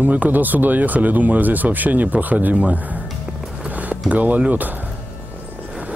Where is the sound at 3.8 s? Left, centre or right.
Right.